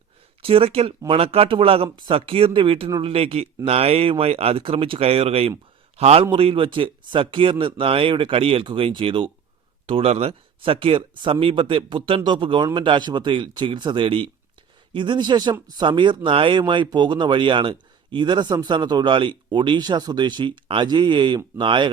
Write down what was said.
ചിറയ്ക്കൽ മണക്കാട്ടുവിളാകം സക്കീറിന്റെ വീട്ടിനുള്ളിലേക്ക് നായയുമായി അതിക്രമിച്ച് കയറുകയും ഹാൾ മുറിയിൽ വച്ച് സക്കീറിന് നായയുടെ കടിയേൽക്കുകയും ചെയ്തു. തുടർന്ന് സക്കീർ സമീപത്തെ പുത്തൻതോപ്പ് ഗവൺമെന്റ് ആശുപത്രിയിൽ ചികിത്സ തേടി. ഇതിനുശേഷം സമീർ നായയുമായി പോകുന്ന വഴിയാണ് ഇതര സംസ്ഥാന തൊഴിലാളി ഒഡീഷ സ്വദേശി അജയിയെയും നായ.